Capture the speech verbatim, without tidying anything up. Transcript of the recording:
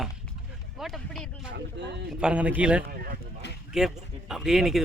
Boat எப்படி இருக்குன்னு பார்த்துட்டு பாருங்க, அந்த கீழே கேப் அப்படியே நிற்கிது.